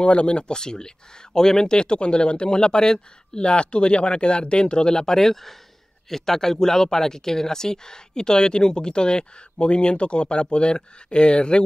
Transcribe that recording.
Mueva lo menos posible. Obviamente esto, cuando levantemos la pared, las tuberías van a quedar dentro de la pared. Está calculado para que queden así y todavía tiene un poquito de movimiento como para poder regular.